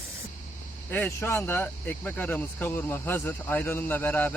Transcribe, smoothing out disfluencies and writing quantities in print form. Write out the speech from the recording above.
Evet, şu anda ekmek aramız kavurma hazır. Ayranımla beraber.